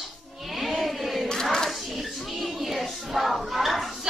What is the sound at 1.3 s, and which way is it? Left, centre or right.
Hands, left.